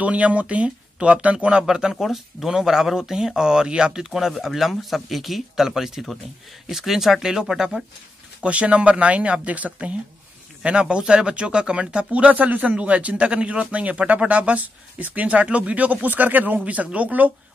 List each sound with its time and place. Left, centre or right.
0.0 s speech: right; by 7.8 s centre
8.4 s speech: right
12.1 s speech: right